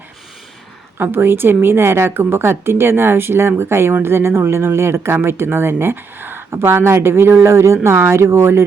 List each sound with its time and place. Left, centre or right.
0.9 s speech: right